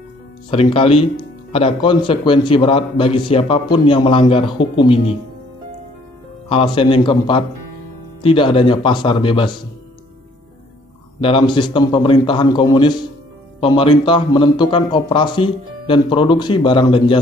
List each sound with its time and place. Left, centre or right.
0.5 s speech: left
6.5 s speech: left
11.1 s speech: left